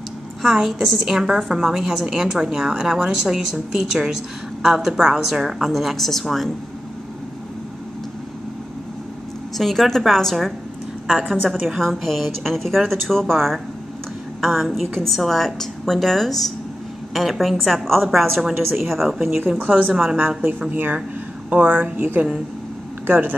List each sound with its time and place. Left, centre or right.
0.4 s a woman's voice: centre
9.6 s a woman's voice: centre
19.6 s speech: right
19.9 s speech: centre
20.7 s speech: right